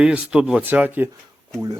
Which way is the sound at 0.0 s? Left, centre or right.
Centre.